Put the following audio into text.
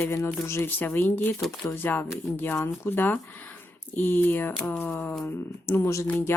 Він одружився в Індії, тобто взяв індіанку, да, і, ну, може, не індіанку,